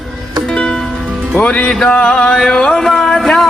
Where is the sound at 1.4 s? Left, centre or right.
Centre.